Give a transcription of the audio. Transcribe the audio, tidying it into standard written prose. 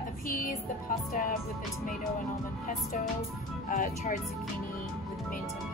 The peas, the pasta with the tomato and almond pesto, charred zucchini with mint and